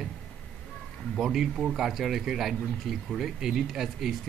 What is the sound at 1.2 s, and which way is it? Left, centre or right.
Speech, centre.